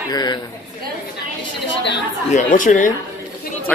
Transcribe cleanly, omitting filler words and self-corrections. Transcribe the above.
Yeah. Yeah, what's your name?